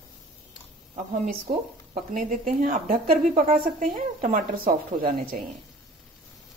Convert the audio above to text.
अब हम इसको पकने देते हैं। आप ढककर भी पका सकते हैं, टमाटर सॉफ्ट हो जाने चाहिए।